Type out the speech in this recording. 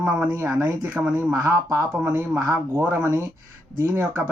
అనైతికమని, మహాపాపమని, మహాఘోరమని, దీని యొక్క